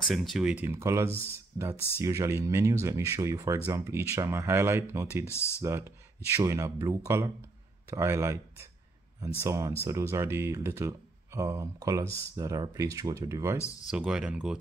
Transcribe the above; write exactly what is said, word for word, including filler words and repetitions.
Accentuating colors, that's usually in menus. Let me show you. For example, each time I highlight, notice that it's showing a blue color to highlight and so on. So those are the little um, colors that are placed throughout your device. So go ahead and go